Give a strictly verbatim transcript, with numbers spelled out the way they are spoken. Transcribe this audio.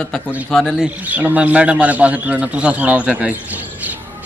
तक नहीं थुआरे लिए। चलो मैं मैडम वाले पासे टुरे ना, तुसा सुनाओ चकाई।